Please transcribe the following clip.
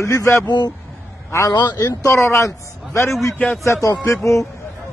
Unlivable and intolerant, very wicked set of people.